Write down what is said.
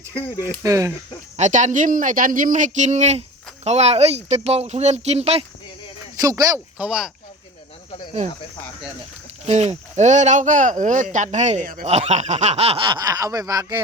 ชื่อเด้ เออ อาจารย์ยิ้ม อาจารย์ยิ้มให้กินไง เขาว่า เอ้ย ไปปอกทุเรียนกินไป สุกแล้ว เขาว่า ชอบกินแบบนั้นก็เลยเอาไปฝากแกเนี่ย เออ เราก็จัดให้ เอาไปฝาก เอาไปฝากแก